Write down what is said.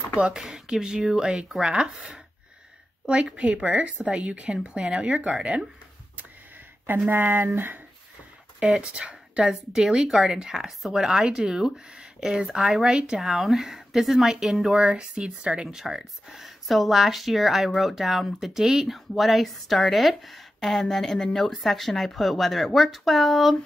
Book gives you a graph like paper so that you can plan out your garden. And then it does daily garden tasks. So what I do is I write down, this is my indoor seed starting charts. So last year I wrote down the date, what I started, and then in the note section I put whether it worked well.